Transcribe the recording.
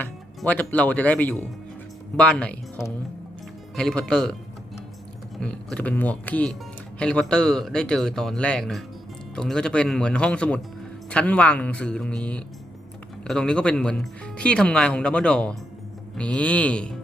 ว่าเราจะได้ไปอยู่ บ้านไหนของ แฮร์รี่พอตเตอร์ นี่ก็จะเป็นหมวกที่แฮร์รี่พอตเตอร์ได้เจอตอนแรกนะ ตรงนี้ก็จะเป็นเหมือนห้องสมุดชั้นวางหนังสือตรงนี้ แล้วตรงนี้ก็เป็นเหมือนที่ทำงานของดัมเบิลดอร์ นี่